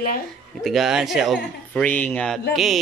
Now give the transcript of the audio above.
Gitagaan siya og free nga cake.